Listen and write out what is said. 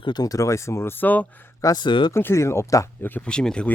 통 들어가 있음으로써 가스 끊길 일은 없다, 이렇게 보시면 되고요.